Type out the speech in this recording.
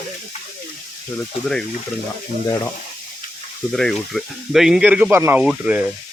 இதில் குதிரை ஊற்றுங்க. இந்த இடம் குதிரை ஊற்று. இந்த இங்கே இருக்கு பாருண்ணா ஊற்று.